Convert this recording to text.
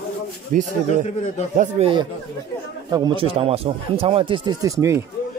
20 रुपये, 10 रुपये। ད་སྒོར་མོ་10་བཏང་མ་སོང་། ཚང་མ་ཏིས་ཏིས་ཏིས་ཉོས་ཡིན།